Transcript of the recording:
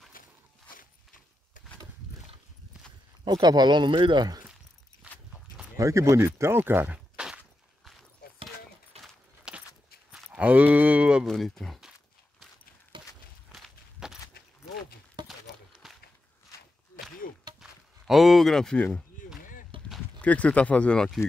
Olha o cavalão no meio da... Olha que bonitão, cara. Ô, bonitão. Ô, Granfino. O que que você tá fazendo aqui,